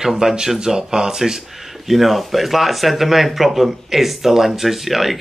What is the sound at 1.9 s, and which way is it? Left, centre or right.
Speech, centre.